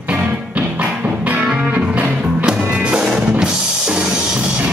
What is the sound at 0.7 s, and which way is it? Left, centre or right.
Music, right.